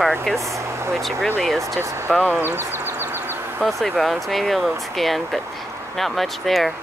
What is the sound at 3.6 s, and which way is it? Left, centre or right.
Speech, centre.